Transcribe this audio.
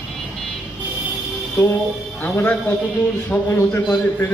তো আমরা কতদূর সফল হতে পারি।